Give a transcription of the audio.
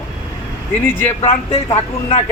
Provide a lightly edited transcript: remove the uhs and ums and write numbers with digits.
তিনি যে প্রান্তেই থাকুন না।